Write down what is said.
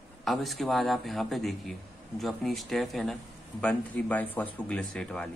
अब इसके बाद आप यहाँ पे देखिए जो अपनी स्टेप है ना 1,3 बाइफॉस्फोग्लिसरेट वाली।